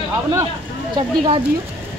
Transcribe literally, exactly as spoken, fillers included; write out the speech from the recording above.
भावना चटनी कहाँ दियो?